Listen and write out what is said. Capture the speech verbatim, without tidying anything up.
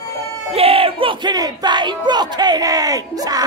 Yeah, rocking it, Batty, rocking it!